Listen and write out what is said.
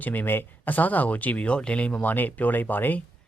ချင်ပေမဲ့အစားအစာကိုကြည့်ပြီးတော့လင်းလင်းမာမာနဲ့ပြောလိုက်ပါတယ်။